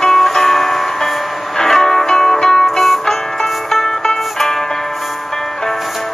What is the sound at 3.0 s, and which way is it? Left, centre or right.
Music, centre.